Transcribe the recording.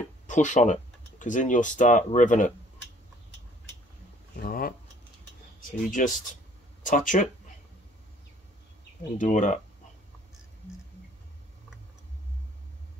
Push on it, because then you'll start revving it. Alright, so you just touch it and do it up.